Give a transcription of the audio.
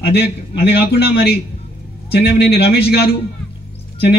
అదే కాకుండా మరి చెన్నమనేని రమేష్ గారు,